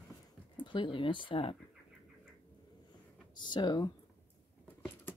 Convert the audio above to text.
Completely missed that. So.